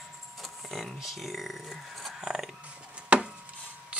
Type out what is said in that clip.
In here, I